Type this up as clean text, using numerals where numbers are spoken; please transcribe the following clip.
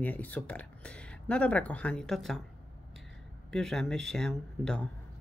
I super. No dobra, kochani, to co? Bierzemy się do